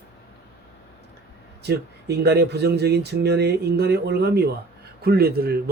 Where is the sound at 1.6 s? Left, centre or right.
Right.